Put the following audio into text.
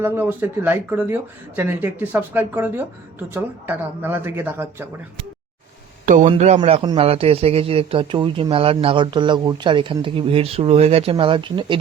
লাগলে অবশ্যই একটি লাইক করে দিও, চ্যানেলটি একটি সাবস্ক্রাইব করে দিও। তো চলো টাটা, মেলাতে গিয়ে দেখা হচ্ছে করে। তো বন্ধুরা, আমরা এখন মেলাতে এসে গেছি, দেখতে পাচ্ছ ওই যে মেলার নাগরদোল্লা ঘুরছে, আর এখান থেকে ভিড় শুরু হয়ে গেছে মেলার জন্য।